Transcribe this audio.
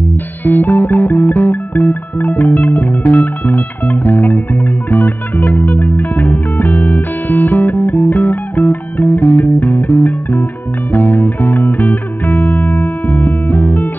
(no speech)